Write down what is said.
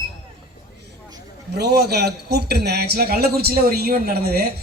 ப்ரோவை கூப்பிட்டுருந்தேன். ஆக்சுவலாக கள்ளக்குறிச்சியில் ஒரு ஈவெண்ட் நடந்தது.